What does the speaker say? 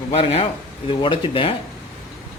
இப்போ பாருங்கள், இது உடச்சிட்டேன்.